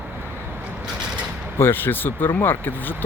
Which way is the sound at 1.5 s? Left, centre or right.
Left.